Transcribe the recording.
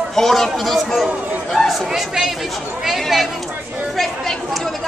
Hold up for this group. Thank you so much for being patient. Hey, baby. Tracy, thank you for doing the.